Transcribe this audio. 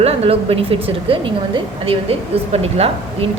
அந்தளவுக்கு பெனிஃபிட்ஸ் இருக்குது. நீங்கள் வந்து அதை வந்து யூஸ் பண்ணிக்கலாம்.